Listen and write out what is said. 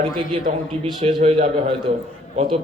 বাড়িতে গিয়ে তখন টিভি শেষ হয়ে যাবে হয়তো, কত।